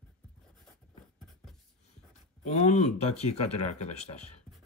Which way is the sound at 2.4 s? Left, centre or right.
Left.